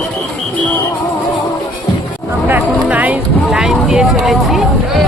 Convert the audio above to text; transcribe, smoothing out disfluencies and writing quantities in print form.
আমরা এখন লাইন দিয়ে চলেছি।